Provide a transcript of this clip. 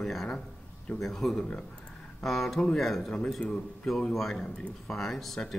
ရနော်။ ကျုပ်ကဟုတ်ဆိုပြီးတော့ အာထုတ်လို့ရတယ်။ ကျွန်တော်မိတ်ဆွေတို့ပြောပြီးသွားရင်မသိ file setting။